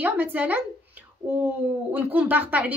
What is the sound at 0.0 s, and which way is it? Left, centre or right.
A woman's voice, centre.